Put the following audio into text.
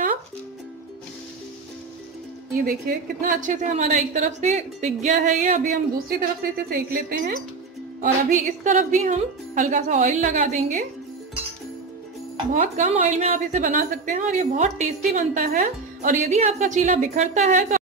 आप। ये देखिए कितना अच्छे से हमारा एक तरफ से सिक गया है ये। अभी हम दूसरी तरफ से इसे सेक लेते हैं और अभी इस तरफ भी हम हल्का सा ऑयल लगा देंगे। बहुत कम ऑयल में आप इसे बना सकते हैं और ये बहुत टेस्टी बनता है। और यदि आपका चीला बिखरता है तो